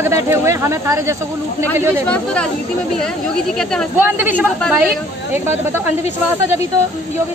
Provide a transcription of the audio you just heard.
बैठे हुए हमें थारे जैसों को लूटने के लिए। अंधविश्वास तो राजनीति में भी है, योगी जी कहते हैं वो अंधविश्वास। भाई एक बात बताओ, अंधविश्वास है जब तो योगी।